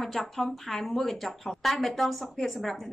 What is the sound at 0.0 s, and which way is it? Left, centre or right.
A woman's voice, centre.